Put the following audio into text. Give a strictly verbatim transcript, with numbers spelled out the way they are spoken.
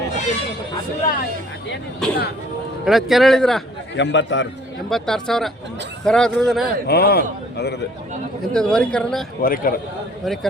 ಅಣ್ಣ, ಅದಕ್ಕೇನು ಹೇಳಿದ್ರ? ಎಂಬತ್ತಾರು. ಎಂಬತ್ತಾರು ಸಾವಿರ. ಕರ ಅದ್ರದನ? ಹಾಂ, ಅದರದ್ದು. ಎಂಥದ್ದು, ವರಿ ಕರನ? ವರಿಕರ. ವರಿ ಕರ.